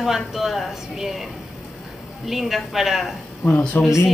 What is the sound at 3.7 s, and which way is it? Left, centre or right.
Speech, left.